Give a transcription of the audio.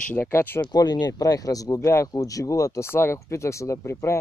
Да качва, какво ли не правих, разглобявах от жигулата, слагах, опитах се да преправя.